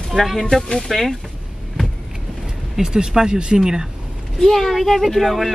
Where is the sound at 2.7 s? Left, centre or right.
Right.